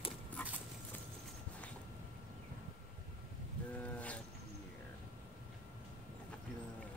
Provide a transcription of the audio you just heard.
Good deer. Good.